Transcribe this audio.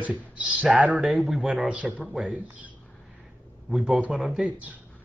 Saturday, we went our separate ways. We both went on dates.